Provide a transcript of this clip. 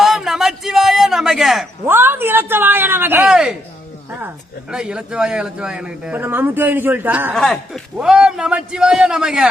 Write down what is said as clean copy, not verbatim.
ஓம் நமச்சிவாய நமக. ஓம் இலச்சவாய நமக. ஏய், அட இலச்சவாய இலச்சவாய எனக்கிட்ட. இப்ப நம்ம மம்முட்டின்னு சொல்லிட்டா. ஓம் நமச்சிவாய நமக.